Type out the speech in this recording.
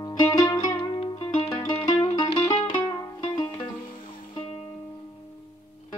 (no speech)